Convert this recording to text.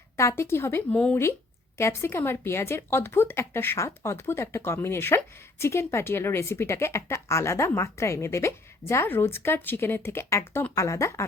তাতে কি হবে, মৌরি, ক্যাপসিকাম আর পেঁয়াজের অদ্ভুত একটা স্বাদ, অদ্ভুত একটা কম্বিনেশন চিকেন পাটিয়ালা রেসিপিটাকে একটা আলাদা মাত্রা এনে দেবে, যা রোজকার চিকেনের থেকে একদম আলাদা। আর